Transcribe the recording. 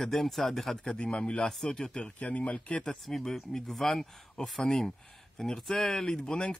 מלהתקדם צעד אחד קדימה, מלעשות יותר, כי אני מלקה את עצמי במגוון אופנים. ונרצה להתבונן.